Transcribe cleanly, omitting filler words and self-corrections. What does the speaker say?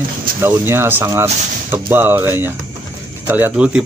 Daunnya sangat tebal kayaknya. Kita lihat dulu.